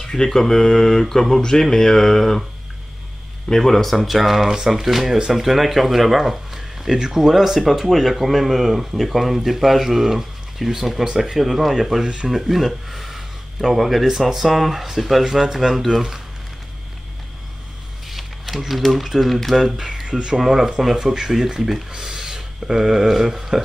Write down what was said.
Comme objet, mais voilà, ça me tenait à cœur de l'avoir. Et du coup, voilà, c'est pas tout, il y a quand même des pages qui lui sont consacrées dedans, il n'y a pas juste une une. Alors, on va regarder ça ensemble, c'est page 20 et 22. Je vous avoue que c'est sûrement la première fois que je feuillette Libé.